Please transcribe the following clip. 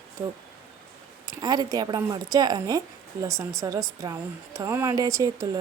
તો આ રીતે આપણા મરચાં અને લસણ સરસ બ્રાઉન થવા માંડ્યા છે. તો.